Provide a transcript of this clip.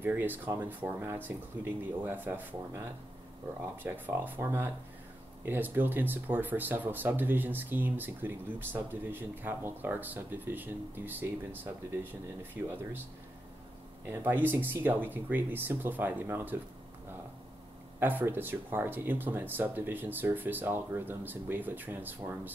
Various common formats, including the OFF format, or object file format. It has built-in support for several subdivision schemes, including loop subdivision, Catmull-Clark subdivision, Dew-Sabin subdivision, and a few others. And by using CGAL, we can greatly simplify the amount of effort that's required to implement subdivision surface algorithms and wavelet transforms.